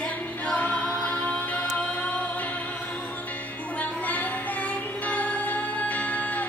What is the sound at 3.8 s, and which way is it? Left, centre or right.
Music, left.